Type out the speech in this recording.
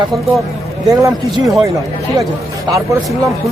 এখন তো দেখলাম কিছুই হয় না, ঠিক আছে। তারপরে শুনলাম।